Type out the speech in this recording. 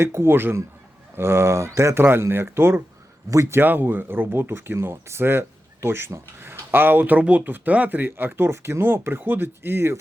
Не кожен театральний актор витягує роботу в кіно. Це точно. А от роботу в театрі актор в кіно приходить і